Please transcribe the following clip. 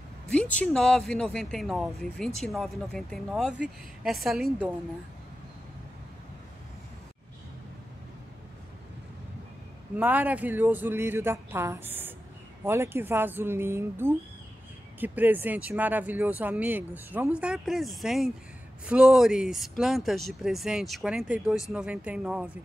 R$ 29,99, R$ 29,99 essa lindona. Maravilhoso lírio da paz. Olha que vaso lindo. Que presente maravilhoso, amigos. Vamos dar presente. Flores, plantas de presente, R$ 42,99.